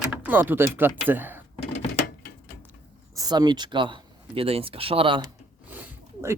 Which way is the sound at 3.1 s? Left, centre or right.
Centre.